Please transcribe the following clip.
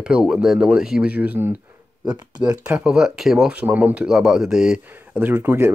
Pool, and then the one that he was using, the tip of it came off, so my mum took that back today, and then she was going to get